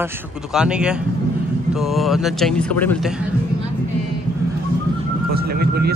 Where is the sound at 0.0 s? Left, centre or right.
Centre.